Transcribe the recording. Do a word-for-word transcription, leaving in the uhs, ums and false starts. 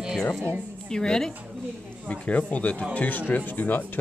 Careful. You ready? Be careful that the two strips do not touch.